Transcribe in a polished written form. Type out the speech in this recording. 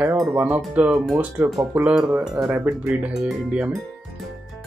है और one of the most popular rabbit breed है ये इंडिया में।